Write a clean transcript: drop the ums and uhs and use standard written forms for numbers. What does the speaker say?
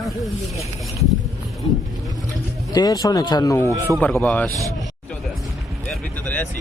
1396 super કપાસ. 1375 80.